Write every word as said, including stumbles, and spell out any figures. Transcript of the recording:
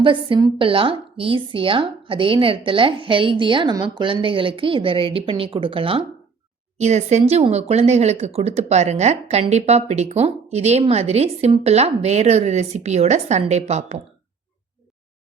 ரொம்ப சிம்பிளாக, ஈஸியாக, அதே நேரத்தில் ஹெல்த்தியாக நம்ம குழந்தைகளுக்கு இதை ரெடி பண்ணி கொடுக்கலாம். இதை செஞ்சு உங்கள் குழந்தைகளுக்கு கொடுத்து பாருங்கள், கண்டிப்பாக பிடிக்கும். இதே மாதிரி சிம்பிளாக வேறொரு ரெசிபியோட சண்டே பார்ப்போம்.